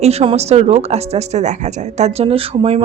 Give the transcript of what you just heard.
এই সমস্ত রোগ আস্তে আস্তে দেখা যায়। তার জন্য সময়।